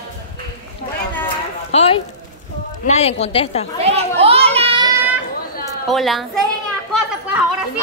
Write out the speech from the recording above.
Buenas. Hoy nadie contesta. Hola. Hola. Pues ahora sí.